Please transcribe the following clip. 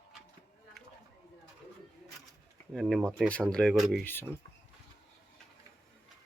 ఇవన్నీ మొత్తం ఈ సందులో కూడా బిగిస్తాం.